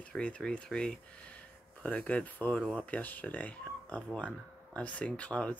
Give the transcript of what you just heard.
333 put a good photo up yesterday of one. I've seen clouds.